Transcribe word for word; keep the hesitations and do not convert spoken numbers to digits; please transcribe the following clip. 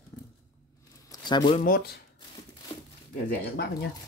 Size bốn mươi mốt. Để rẻ cho các bác thôi nhé.